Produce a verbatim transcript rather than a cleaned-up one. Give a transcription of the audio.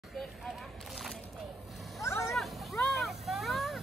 Good. I asked you and they say. Run, run, run.